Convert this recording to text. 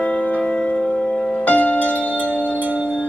(no speech)